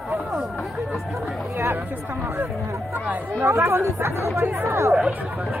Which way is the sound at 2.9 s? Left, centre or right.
Right.